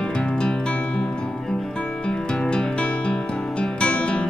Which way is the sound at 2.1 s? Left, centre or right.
Left.